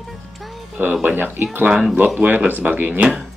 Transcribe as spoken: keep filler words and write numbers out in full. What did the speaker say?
eh, banyak iklan, bloatware, dan sebagainya.